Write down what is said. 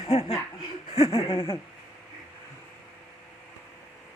ออกยาก